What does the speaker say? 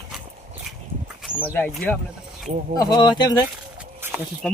મજા આવી ગઈ આપણે તો. ઓહો, કેમ છે? પછી.